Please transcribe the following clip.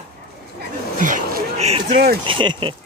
It's orange.